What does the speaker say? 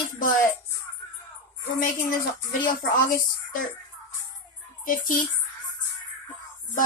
But we're making this video for August 15th.